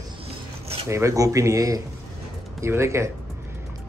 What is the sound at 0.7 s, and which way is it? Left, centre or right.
Speech, centre.